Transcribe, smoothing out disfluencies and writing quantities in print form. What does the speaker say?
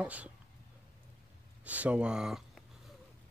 So.